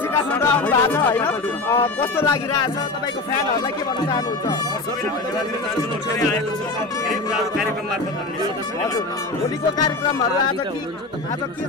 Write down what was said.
काठमाडौँ आउनु भएको छ होइन, कस्तो लागिरहेछ? तपाईँको फ्यानहरूलाई के भन्न चाहनुहुन्छ? हजुर, भोलिको कार्यक्रमहरू आज के?